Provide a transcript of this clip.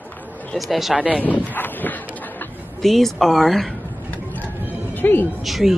Just that Sade. These are trees.